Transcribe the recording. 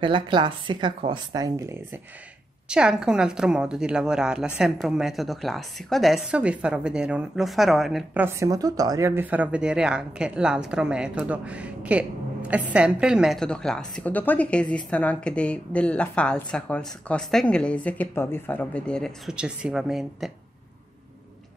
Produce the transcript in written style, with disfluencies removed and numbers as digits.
La classica costa inglese. C'è anche un altro modo di lavorarla, sempre un metodo classico. Adesso vi farò vedere, lo farò nel prossimo tutorial, vi farò vedere anche l'altro metodo, che è sempre il metodo classico. Dopodiché esistono anche della falsa costa inglese che poi vi farò vedere successivamente.